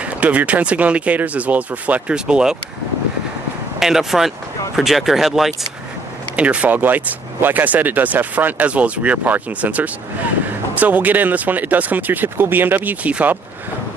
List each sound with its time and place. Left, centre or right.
0.0 s speech: centre
3.8 s speech: centre
6.3 s speech: centre